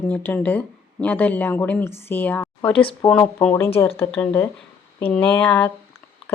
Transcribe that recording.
ഇനി അതെല്ലാം കൂടി മിക്സ് ചെയ്യുക. ഒരു സ്പൂൺ ഉപ്പും കൂടിയും ചേർത്തിട്ടുണ്ട്. പിന്നെ ആ.